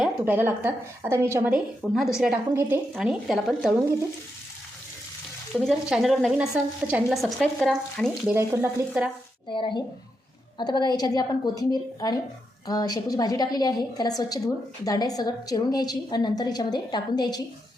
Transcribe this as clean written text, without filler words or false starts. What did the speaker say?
तुटायला लागतात. आता मी याच्यामध्ये पुन्हा दुसऱ्या टाकून घेते आणि त्याला पण तळून घेते. तुम्ही जर चॅनलवर नवीन असाल तर चॅनलला सबस्क्राईब करा आणि बेल आयकॉनला क्लिक करा. तयार आहे. आता बघा, याच्यात जे आपण कोथिंबीर आणि शेपूची भाजी टाकलेली आहे त्याला स्वच्छ धुवून दांड्या सगळं चिरून घ्यायची आणि नंतर याच्यामध्ये टाकून द्यायची.